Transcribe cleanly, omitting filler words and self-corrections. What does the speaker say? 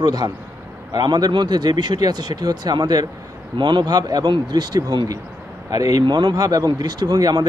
প্রধান। আর আমাদের মধ্যে যে বিষয়টি আছে সেটি হচ্ছে আমাদের মনোভাব এবং দৃষ্টিভঙ্গি। আর এই মনোভাব এবং দৃষ্টিভঙ্গি আমাদের।